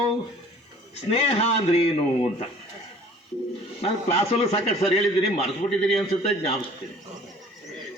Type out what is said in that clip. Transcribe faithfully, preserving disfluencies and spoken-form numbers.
ಸ್ನೇಹ ಅಂದ್ರೆ ಏನು ಅಂತ ನಾನು ಕ್ಲಾಸಲ್ಲೂ ಸಾಕಷ್ಟು ಸರ್ ಹೇಳಿದ್ದೀನಿ, ಮರೆತ್ಬಿಟ್ಟಿದ್ದೀರಿ ಅನ್ಸುತ್ತೆ, ಜ್ಞಾಪಿಸ್ತೀನಿ.